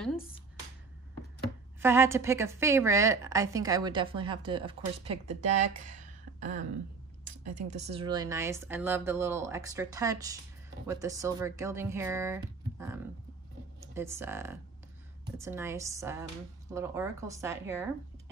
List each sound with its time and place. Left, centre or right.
1.8 s a woman's voice: centre
5.9 s a sound: right
7.2 s a woman's voice: centre